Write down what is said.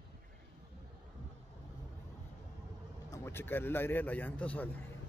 Vamos a checar el aire de las llantas al.